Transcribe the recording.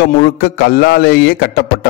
முழுக்க கல்லாலேயே கட்டப்பட்ட.